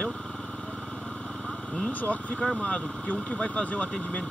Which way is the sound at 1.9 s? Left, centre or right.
Left.